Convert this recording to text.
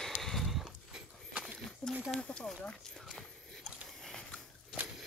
Sa mga isa na to ka oras.